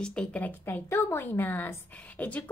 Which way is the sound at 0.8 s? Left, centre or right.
Left.